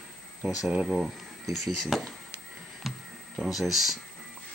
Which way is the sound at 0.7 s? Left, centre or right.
Right.